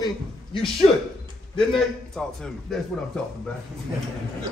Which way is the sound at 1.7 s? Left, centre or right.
Centre.